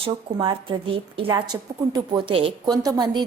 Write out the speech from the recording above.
అశోక్ కుమార్, ప్రదీప్ ఇలా చెప్పుకుంటూ పోతే కొంతమంది.